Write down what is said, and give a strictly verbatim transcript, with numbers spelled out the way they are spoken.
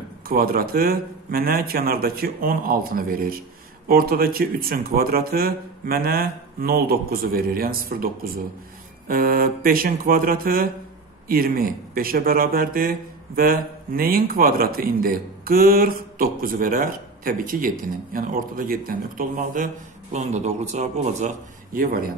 Kvadratı mənə kənardakı on altını verir. Ortadakı üçün kvadratı mənə nol doqquzu verir, yəni sıfır doqquzu. beşin kvadratı iyirmi beşə bərabərdir və neyin kvadratı indi qırx doqquzu verər? Təbii ki, yeddinin. Yəni ortada yeddi dənə nöqtə olmalıdır. Bunun da doğru cavabı olacaq Y variantı.